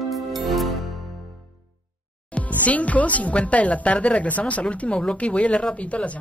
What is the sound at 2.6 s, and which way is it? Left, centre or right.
Speech, left.